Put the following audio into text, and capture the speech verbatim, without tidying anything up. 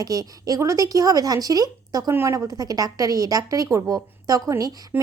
থাকে, এগুলোতে কি হবে ধানসিঁড়ি? তখন ময়না বলতে থাকে, ডাক্তারি ডাক্তারি করব। তখনই।